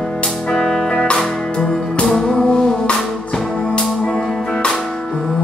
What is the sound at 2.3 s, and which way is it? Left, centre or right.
Music, left.